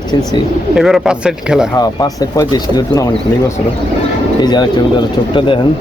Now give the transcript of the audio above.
চিনছি। এবারও 5 সেট খেলা। হ্যাঁ, 5 set 35 kilo tournament খেলে এই বছর। এই যে আরেকটা কবুতর, চোখটা দেখেন।